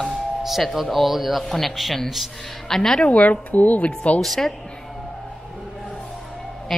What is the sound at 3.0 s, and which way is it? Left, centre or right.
Speech, left.